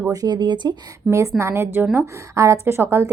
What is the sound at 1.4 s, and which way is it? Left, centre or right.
A woman's voice, right.